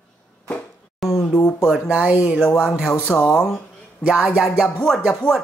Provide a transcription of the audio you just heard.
ดูเปิดในระวังแถวสองอย่าพวดอย่าพวด